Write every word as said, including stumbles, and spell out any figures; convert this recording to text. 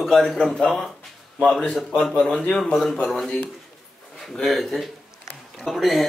कार्यक्रम था वहाँ महाबली सतपाल पहलवान जी और मदन पहलवान जी गए थे। कपड़े हैं।